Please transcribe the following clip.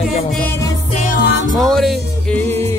Morir.